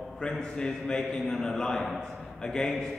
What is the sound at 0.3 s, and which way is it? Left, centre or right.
A man's voice, centre.